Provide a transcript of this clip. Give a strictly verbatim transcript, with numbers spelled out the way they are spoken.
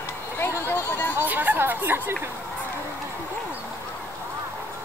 顔がさ。